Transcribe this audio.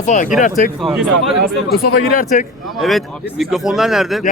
Mustafa gir artık. Mustafa gir artık. Evet, mikrofonlar nerede?